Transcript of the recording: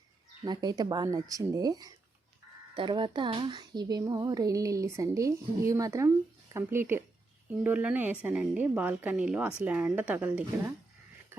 నాకైతే బాగా నచ్చింది. తర్వాత ఇవేమో రెయిన్ లిల్లీస్ అండి. ఇవి మాత్రం కంప్లీట్ ఇండోర్లోనే వేసానండి. బాల్కనీలో అసలు ఎండ తగలదు ఇక్కడ.